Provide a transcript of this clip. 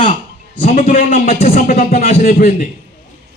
సముద్రంలో ఉన్న మత్స్య సంపద అంతా నాశనం అయిపోయింది.